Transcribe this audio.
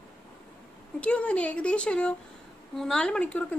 എനിക്ക് തോന്നുന്നു ഏകദേശം ഒരു 3-4 മണിക്കൂറൊക്കെ.